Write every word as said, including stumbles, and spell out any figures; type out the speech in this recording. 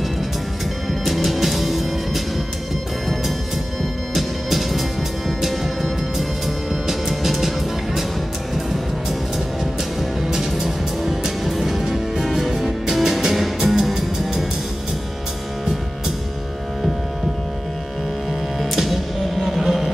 (no speech)